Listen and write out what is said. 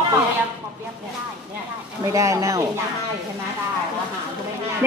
ไม่ได้เน่า ใช่ไหมอาหารก็ไม่ได้